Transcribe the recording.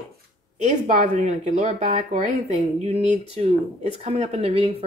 is bothering you, like your lower back or anything, you need to, it's coming up in the reading for